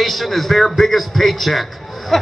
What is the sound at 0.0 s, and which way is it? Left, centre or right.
A man's voice, centre.